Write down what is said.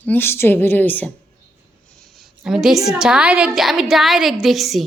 নিশ্চয়ই ভিডিও হয়েছে, আমি দেখছি ডাইরেক্ট, আমি ডাইরেক্ট দেখছি।